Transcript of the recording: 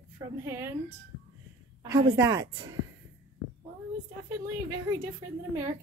From hand. How was that? Well, it was definitely very different than America.